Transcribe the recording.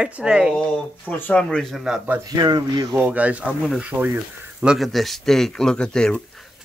Today. Oh, for some reason not. But here you go, guys. I'm going to show you. Look at the steak. Look at the.